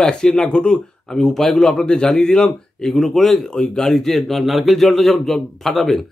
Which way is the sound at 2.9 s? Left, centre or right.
Centre.